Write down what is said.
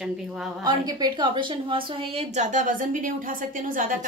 भी हुआ और उनके पेट का ऑपरेशन हुआ सो है, ये ज्यादा वजन भी नहीं उठा सकते, नो ज्यादा।